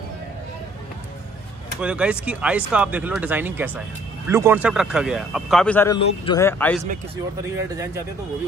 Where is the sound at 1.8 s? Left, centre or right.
Centre.